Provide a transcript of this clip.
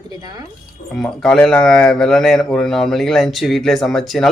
தான். ஆமாம், காலையில் நாங்கள் வெள்ளனே ஒரு 4 மணிக்கெல்லாம் எழுந்துச்சி வீட்டிலே சமைச்சு.